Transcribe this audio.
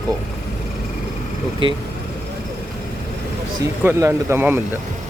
Okay, Zico അല്ലാണ്ട് തമാമില്ല.